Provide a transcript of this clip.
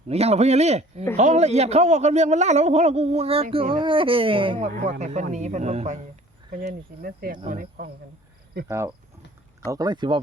ยังเหรอพี่ลี่เขาละเอียดเขาบอกกันเรื่องเวลาแล้วหัวเรากูโอ้ย ยังว่าพวกให้เพิ่นหนีเพิ่นบ่ไปเพิ่นยังนี่สิมาแทรกเขาในกล้องกัน ครับ เขาก็เลยสิว่า